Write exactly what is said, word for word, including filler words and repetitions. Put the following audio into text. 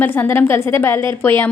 అందరం కలిసి అయితే బయలుదేరిపోయాము.